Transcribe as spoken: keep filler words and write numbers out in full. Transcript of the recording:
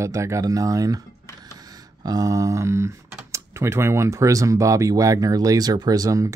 That got a nine. Um, twenty twenty-one Prizm Bobby Wagner Laser Prizm.